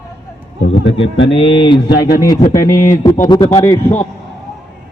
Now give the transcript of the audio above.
ওখান থেকে প্যানিস জায়গা নিয়েছে, প্যানিস বিপদ হতে পারে, শট।